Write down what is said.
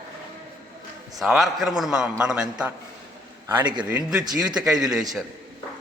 సావర్కర్ మనం ఎంత, ఆయనకి 2 జీవిత ఖైదులు వేశారు.